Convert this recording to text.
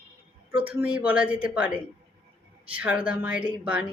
প্রথমেই বলা যেতে পারে সারদা মায়ের এই বাণী।